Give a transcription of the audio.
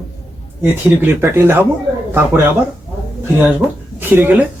এই থিওরিক্যালের প্র্যাকটিক্যাল দেখাবো, তারপরে আবার ফিরে আসবো। থিওরিক্যালে।